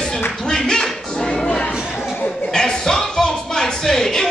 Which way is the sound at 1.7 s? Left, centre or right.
Centre.